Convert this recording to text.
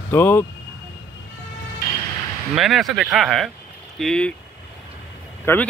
तो मैंने ऐसे देखा है कि कभी।